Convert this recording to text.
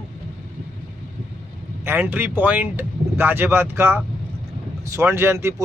Entry point Ghaziabad का स्वर्ण जयंतीपुर।